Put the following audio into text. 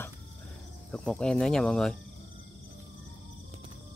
Được một em nữa nha mọi người.